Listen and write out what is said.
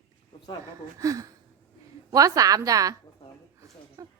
รับทราบครับผม ว3จ้ะ รับทราบครับรับทราบครับ